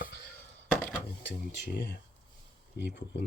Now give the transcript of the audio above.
등 뒤에 이 부분.